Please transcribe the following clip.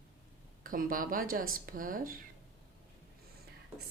Kambaba jasper.